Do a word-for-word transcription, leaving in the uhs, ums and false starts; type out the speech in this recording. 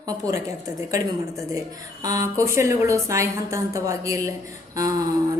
ಪೂರೈಕೆ ಆಗ್ತದೆ, ಕಡಿಮೆ ಮಾಡ್ತದೆ. ಕೌಶಲ್ಯಗಳು ಸ್ನಾಯು ಹಂತ ಹಂತವಾಗಿ.